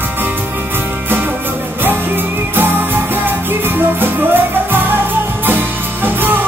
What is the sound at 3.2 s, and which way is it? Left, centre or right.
Music, right.